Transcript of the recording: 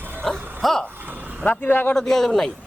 হ্যাঁ। রাত্রি 11টা দিয়ে যাবে নাই।